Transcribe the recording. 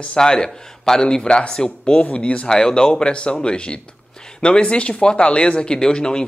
Necessária para livrar seu povo de Israel da opressão do Egito. Não existe fortaleza que Deus não